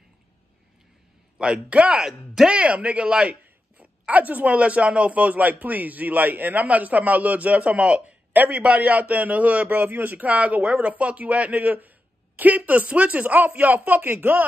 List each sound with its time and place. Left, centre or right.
1.4 s speech: right
2.0 s speech: centre
2.5 s speech: right
3.7 s speech: right